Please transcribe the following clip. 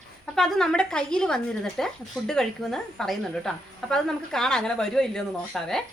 അപ്പോൾ അത് നമ്മുടെ കയ്യിൽ വന്നിരുന്നിട്ട് ഫുഡ് കഴിക്കുമെന്ന് പറയുന്നുണ്ട് കേട്ടോ. അപ്പോൾ അത് നമുക്ക് കാണാം, അങ്ങനെ വരുമോ ഇല്ലയോ എന്ന് നോക്കാവേ.